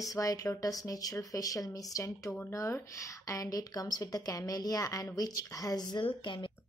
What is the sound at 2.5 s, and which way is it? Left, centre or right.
Speech, left.